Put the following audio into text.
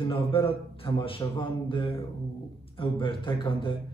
Di navbera temaşevan de û ew bertekan de.